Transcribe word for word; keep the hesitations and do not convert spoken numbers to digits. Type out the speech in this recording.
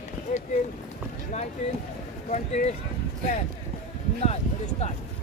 Eighteen, nineteen, twenty, ten, nine, ready start.